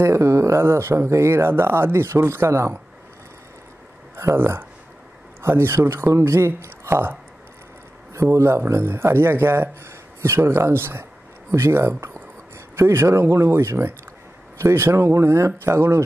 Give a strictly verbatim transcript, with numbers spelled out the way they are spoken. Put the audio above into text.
राधा स्वामी का ये राधा आदि सुरत का नाम, राधा आदि सुरत कौन सी आ जो बोला आपने। अरिया क्या है? ईश्वर का अंश है, उसी का जो ईश्वर में गुण है वो इसमें, जो ईश्वर में गुण है क्या गुण है?